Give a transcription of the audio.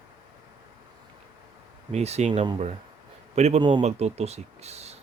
Missing number. Pwede po mo mag 226.